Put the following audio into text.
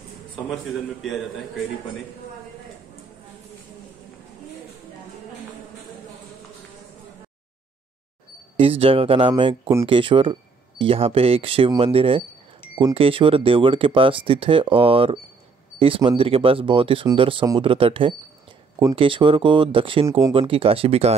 Summer season में पिया जाता है कैरी पने। इस जगह का नाम है कुणकेश्वर। यहाँ पे एक शिव मंदिर है। कुणकेश्वर देवगढ़ के पास स्थित है और इस मंदिर के पास बहुत ही सुंदर समुद्र तट है। कुणकेश्वर को दक्षिण कोंकण की काशी भी कहा।